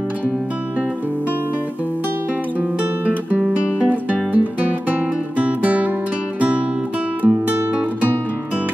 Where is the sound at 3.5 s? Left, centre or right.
Right.